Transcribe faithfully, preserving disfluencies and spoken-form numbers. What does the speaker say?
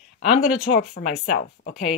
I'm gonna talk for myself, okay?